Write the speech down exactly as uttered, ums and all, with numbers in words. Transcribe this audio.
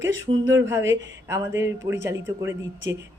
সুন্দরভাবে আমাদের পরিচালিত করে দিচ্ছে।